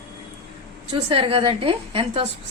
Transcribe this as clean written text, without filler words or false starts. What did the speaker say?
చూసారు కదండి, ఎంతో.